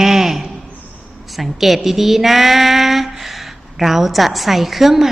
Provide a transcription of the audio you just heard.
สังเกตดีๆนะ เราจะใส่เครื่องหม